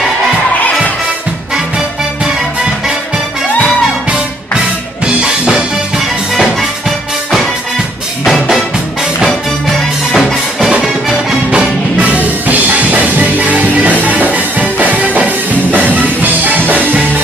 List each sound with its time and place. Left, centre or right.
5.0 s music: centre
5.9 s music: centre
8.2 s music: centre
11.5 s music: right